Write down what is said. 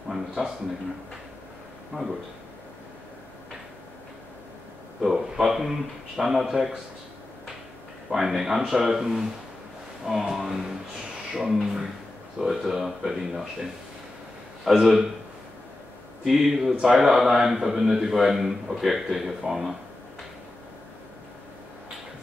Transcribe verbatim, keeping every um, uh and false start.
Meine Tasten nicht mehr. Na gut. So, Button, Standardtext, Binding anschalten und schon sollte Berlin da stehen. Also diese Zeile allein verbindet die beiden Objekte hier vorne.